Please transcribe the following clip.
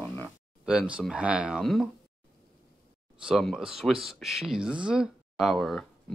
Then some ham, some Swiss cheese, our